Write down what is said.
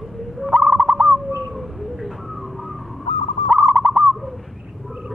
(no speech)